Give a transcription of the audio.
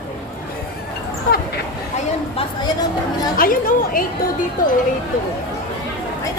Ayan, bus, ayan ang terminal. Ayun oh, 82 dito, oh, 82. Ay,